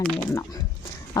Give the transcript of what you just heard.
பண்ணிடணும்.